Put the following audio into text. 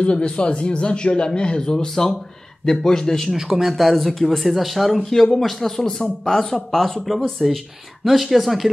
Resolver sozinhos antes de olhar minha resolução. Depois deixem nos comentários o que vocês acharam, que eu vou mostrar a solução passo a passo para vocês. Não esqueçam aquele